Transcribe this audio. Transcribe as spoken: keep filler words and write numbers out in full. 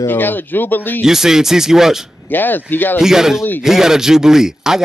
He got a Jubilee. You seen T-Ski watch? Yes, he got a He got a Jubilee. He got a Jubilee. I got.